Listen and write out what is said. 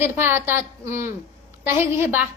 သ့ၣ်တဖၣ် တၢ်ဟ့ၣ်ဂံၢ်ဟ့ၣ်ဘါ.